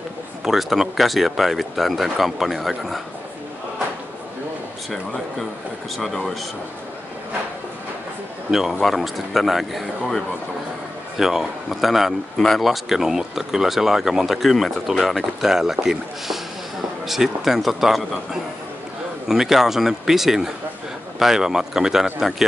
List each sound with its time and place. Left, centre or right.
0.5 s speech: centre
5.9 s speech: centre
8.5 s speech: centre
12.4 s speech: centre
12.6 s speech: centre